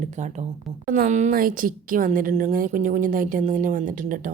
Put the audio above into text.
എടുക്കാം കേട്ടോ. അപ്പോൾ നന്നായി ചിക്കി വന്നിട്ടുണ്ട്. ഇങ്ങനെ കുഞ്ഞു കുഞ്ഞതായിട്ട് ഇങ്ങനെ വന്നിട്ടുണ്ട് കേട്ടോ.